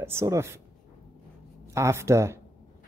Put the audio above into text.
Sort of after.